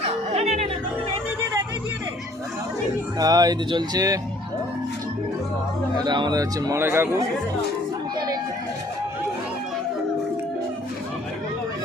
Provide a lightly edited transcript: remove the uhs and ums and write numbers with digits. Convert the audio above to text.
হ্যাঁ, এই তো চলছে। এটা আমাদের হচ্ছে মলয় কাকু।